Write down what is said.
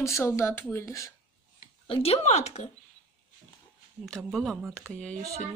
Солдат вылез. А где матка? Там была матка, я ее сегодня.